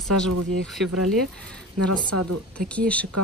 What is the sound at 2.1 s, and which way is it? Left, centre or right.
Speech, right.